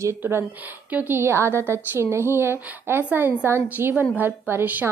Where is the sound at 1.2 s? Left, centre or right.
Right.